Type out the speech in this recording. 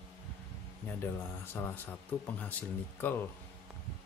Ini adalah salah satu penghasil nikel.